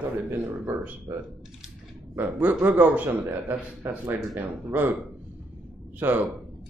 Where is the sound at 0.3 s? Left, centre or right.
Right.